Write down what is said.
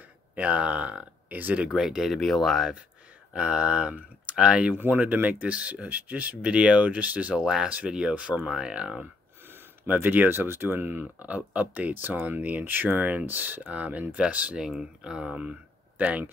Is it a great day to be alive? I wanted to make this just video just as a last video for my videos. I was doing updates on the insurance investing thing.